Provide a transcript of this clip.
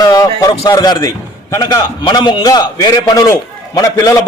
Farooq sir గారిది. కనుక మనము ఇంకా వేరే పనులు మన పిల్లల.